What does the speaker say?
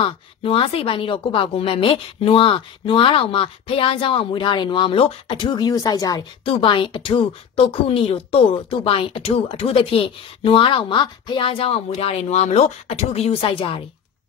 နွားစိတ်ပိုင်းလေးတော့ကိုယ့်ဘာကိုမက်မယ်။နွားတောင်မှဖျားเจ้าအောင်မွေးထားတဲ့နွားမလို့အထူးဂရုစိုက်ကြတယ်။သူပိုင်အထူးတုခုနိတို့တို့တို့သူပိုင်အထူးအထူးသဖြင့်နွားတောင်မှဖျားเจ้าအောင်မွေးထားတဲ့နွားမလို့အထူးဂရုစိုက်ကြတယ်။